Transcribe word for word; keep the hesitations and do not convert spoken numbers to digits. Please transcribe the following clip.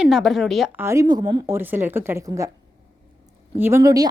நபர்களுடைய அறிமுகமும் ஒரு சிலருக்கு கிடைக்குங்க. இவங்களுடைய.